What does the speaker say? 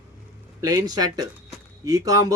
Plain shirt. ఈ combo.